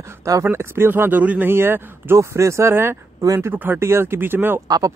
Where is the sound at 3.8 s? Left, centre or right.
Right.